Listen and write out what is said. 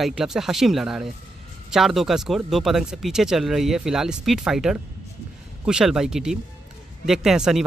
Club से हशीम लड़ा रहे हैं। 4-2 का स्कोर, 2 पतंग से पीछे चल रही है फिलहाल स्पीड फाइटर कुशल भाई की टीम। देखते हैं सनी।